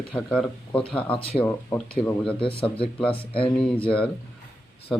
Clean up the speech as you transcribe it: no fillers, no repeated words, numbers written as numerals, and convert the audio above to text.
থাকার কথা আছে অর্থে বা বোঝাতে subject plus am, is, are.